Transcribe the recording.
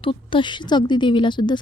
तो तशीच अगदी देवीलासुद्धा.